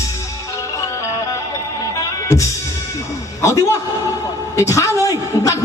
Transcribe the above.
เอาดิวะอย่าช้าเลยตัด